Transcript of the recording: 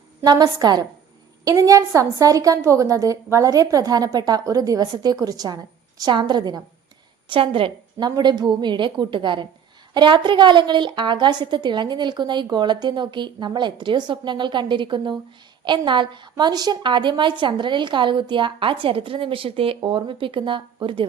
നമസ്കാരം. ഇന്ന് ഞാൻ സംസാരിക്കാൻ പോകുന്നത് വളരെ പ്രധാനപ്പെട്ട ഒരു ദിവസത്തെക്കുറിച്ചാണ്, ചാന്ദ്രദിനം. ചന്ദ്രൻ നമ്മുടെ ഭൂമിയുടെ കൂട്ടുകാരൻ. രാത്രികാലങ്ങളിൽ ആകാശത്ത് തിളങ്ങി നിൽക്കുന്ന ഈ ഗോളത്തെ നോക്കി നമ്മൾ എത്രയോ സ്വപ്നങ്ങൾ കണ്ടിരിക്കുന്നു. എന്നാൽ മനുഷ്യൻ ആദ്യമായി ചന്ദ്രനിൽ കാലുകുത്തിയ ആ ചരിത്ര നിമിഷത്തെ ഓർമ്മിപ്പിക്കുന്ന ഒരു ദിവസം.